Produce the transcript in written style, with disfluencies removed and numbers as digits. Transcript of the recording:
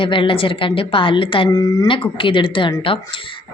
വെള്ളം ചേർക്കാണ്ട് പാലിൽ തന്നെ കുക്ക് ചെയ്തെടുത്തതാണ് കേട്ടോ.